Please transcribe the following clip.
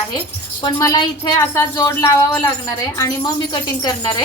आहे, पण मला इथे असा जोड लावावा लागणार आहे आणि मग मी कटिंग करणार आहे.